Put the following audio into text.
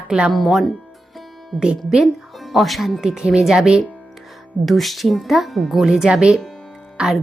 রাখলাম মন। দেখবেন অশান্তি থেমে যাবে, দুশ্চিন্তা গলে যাবে আর।